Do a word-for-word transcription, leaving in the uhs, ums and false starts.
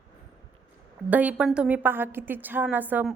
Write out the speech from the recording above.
दही पण तुम्ही पहा किती छान असं.